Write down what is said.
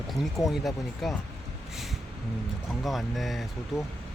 국립공원이다 보니까 관광 안내소도.